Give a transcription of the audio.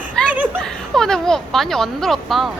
근데 뭐 많이 만들었다.